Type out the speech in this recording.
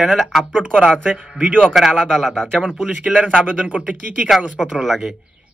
চ্যানেলে আপলোড করা আছে ভিডিও আকারে আলাদা আলাদা, যেমন পুলিশ ক্লিয়ারেন্স আবেদন করতে কি কি কাগজপত্র লাগে।